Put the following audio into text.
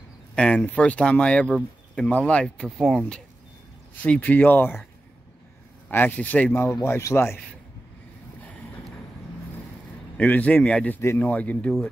And the first time I ever in my life performed CPR, I actually saved my wife's life. It was in me, I just didn't know I could do it.